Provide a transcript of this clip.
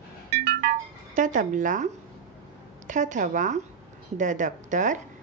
त तबला, थ थवा, द दफ्तर।